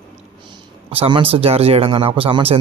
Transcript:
Summons జారీ చేయడం కానీ, ఒక సమన్స్.